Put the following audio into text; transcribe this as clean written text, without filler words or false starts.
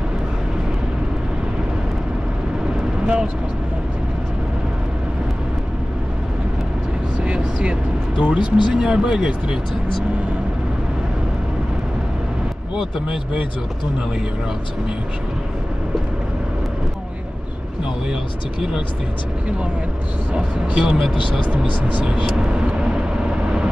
Daudz kas notika. Vienkārši iet. Turisma ziņā ir baigais trieciens. Vot, mēs beidzot tunelī jau raucam iekšā. Nav liels. Nav liels, cik ir rakstīts? Kilometrs 80. Kilometrs 86.